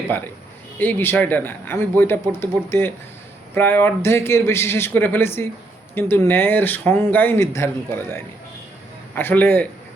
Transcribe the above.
পারে, এই বিষয়টা না। আমি বইটা পড়তে পড়তে প্রায় অর্ধেকের বেশি শেষ করে ফেলেছি, কিন্তু ন্যায়ের সংজ্ঞাই নির্ধারণ করা যায়নি। আসলে।